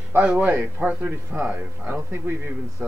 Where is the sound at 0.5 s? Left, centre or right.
Right.